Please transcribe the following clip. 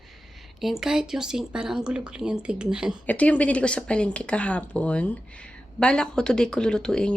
And kahit yung sink, parang ang gulo-gulo niyang tignan. Ito yung binili ko sa palengke kahapon. Balak ko today ko lulutuin.